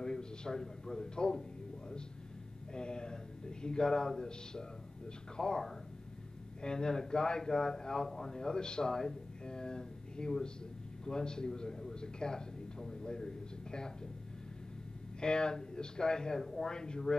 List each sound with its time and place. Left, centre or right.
0.0 s a man's voice: centre
2.7 s speech: left
5.4 s a man's voice: centre
6.6 s a man's voice: centre
15.1 s a man's voice: left